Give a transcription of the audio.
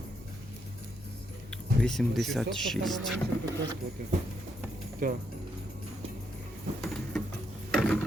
86. Так.